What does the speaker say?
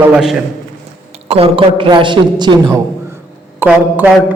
ভালোবাসেন। কর্কট রাশির চিহ্ন। কর্কট।